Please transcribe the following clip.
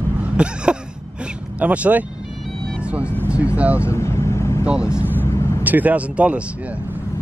How much are they? This one's $2,000. $2,000? Yeah.